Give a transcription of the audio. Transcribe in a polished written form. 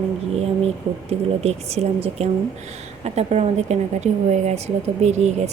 গিয়ে আমি কুর্তিগুলো দেখছিলাম যে কেমন। আর তারপর আমাদের কেনাকাটি হয়ে গেছিলো, তো বেরিয়ে গেছি।